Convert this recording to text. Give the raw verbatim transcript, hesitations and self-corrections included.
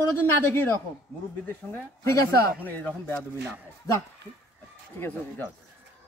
কোনোদিন না দেখি এরকম। মুরব্বীদের সঙ্গে ঠিক আছে। কখনো এরকম বেয়াদবি না হয়। যা। ঠিক আছে, যাও।